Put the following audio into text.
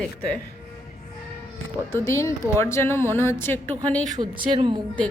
দেখতে। কতদিন পর যেন মনে হচ্ছে একটুখানি সূর্যের মুখ।